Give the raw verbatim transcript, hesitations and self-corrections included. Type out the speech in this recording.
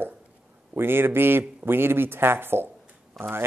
We need to be, we need to be tactful. Uh,